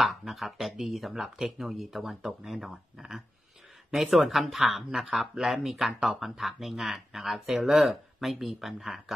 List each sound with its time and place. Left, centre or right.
0.0 s speech: centre